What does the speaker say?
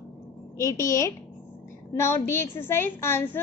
88. Now D exercise, answer.